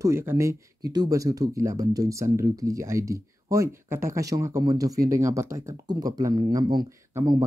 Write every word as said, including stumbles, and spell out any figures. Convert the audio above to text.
Thu ya kane kitu ba su thu kila ban join san riu kli I D. Hoi kata ka shong ha komon jong fin ringa batai kat kum ka plan ngam ong ngam ong.